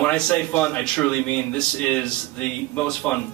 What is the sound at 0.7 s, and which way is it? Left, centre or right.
Speech, left.